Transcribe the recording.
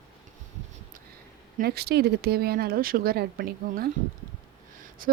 Next இதுக்கு தேவையான அளவு சுகர் ஆட் பண்ணிக்கோங்க. ஸோ